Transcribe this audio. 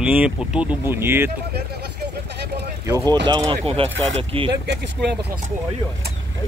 Limpo, tudo bonito. Eu vou dar uma conversada aqui. Sabe o que é que esculhamba essas porra aí, ó?